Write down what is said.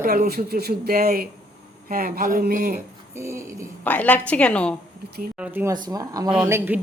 ওষুধ টষুধ দেয়, হ্যাঁ ভালো মেয়ে। পায়ে লাগছে কেন? পার্বতী মাসিমা আমার অনেক।